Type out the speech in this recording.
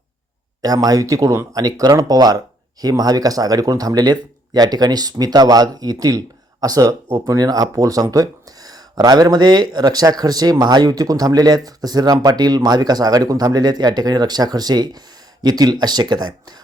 ह्या महायुतीकडून आणि करण पवार हे महाविकास आघाडीकडून थांबलेले आहेत. या ठिकाणी स्मिता वाघ येतील असं ओपिनियन हा पोल सांगतोय. रावेरमध्ये रक्षा खडसे महायुतीकडून थांबलेले आहेत, तर श्रीराम पाटील महाविकास आघाडीकडून थांबलेले आहेत. या ठिकाणी रक्षा खडसे येतील अशी शक्यता आहे.